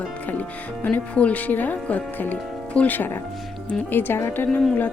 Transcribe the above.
গদখালি, মানে ফুলশিরা গদখালি, ফুলসারা। এই জায়গাটার নাম মূলত।